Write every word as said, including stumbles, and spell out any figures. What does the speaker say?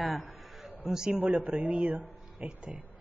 Un símbolo prohibido, este.